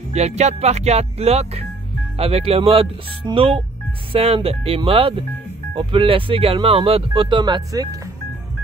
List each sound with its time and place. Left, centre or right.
0.1 s speech: right